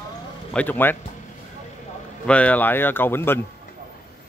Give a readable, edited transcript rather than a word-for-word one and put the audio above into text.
70 m. Về lại cầu Vĩnh Bình.